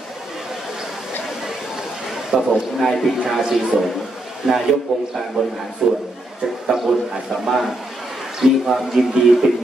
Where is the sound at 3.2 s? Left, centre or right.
Centre.